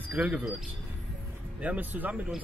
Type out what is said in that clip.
Grillgewürz. Wir haben es zusammen mit unserem